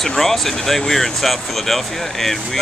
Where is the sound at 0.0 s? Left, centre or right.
Centre.